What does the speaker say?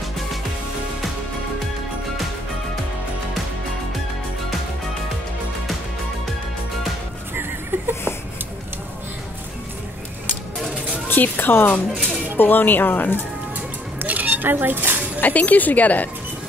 Keep calm. Bologna on. I like that. I think you should get it.